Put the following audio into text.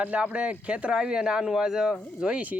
એટલે આપણે ખેતર આવી અને આનું આજ જોઈએ છીએ.